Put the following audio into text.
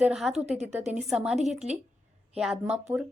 राहत होते तिथं त्यांनी समाधी घेतली. हे आदमापूर.